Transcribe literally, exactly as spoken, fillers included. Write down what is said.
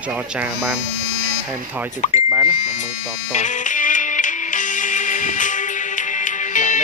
ចរចាបានថែមថយតិចទៀតបានណាមកមើលតត។